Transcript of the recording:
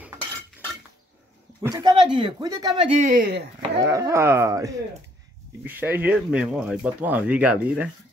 Cuida, Camadinha, cuida, Camadinha. Agora vai. Que bicho é engenheiro mesmo, ó. Aí bota uma viga ali, né?